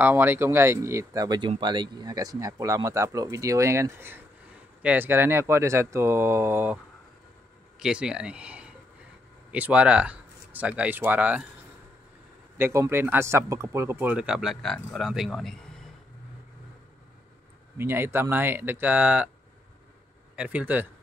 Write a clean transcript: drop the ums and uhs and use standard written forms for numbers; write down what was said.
Assalamualaikum guys, kita berjumpa lagi. Kat sini aku lama tak upload video ya kan. Okay, sekarang ni aku ada satu case juga ni. Iswara, Saga Iswara. Dia komplain asap berkepul-kepul dekat belakang. Korang tengok ni. Minyak hitam naik dekat air filter.